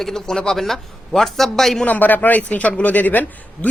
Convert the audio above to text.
কিন্তু ফোনে পাবেন না, হোয়াটসঅ্যাপ বা ইমো নাম্বারে আপনারা স্ক্রিনশটগুলো দিয়ে দিবেন।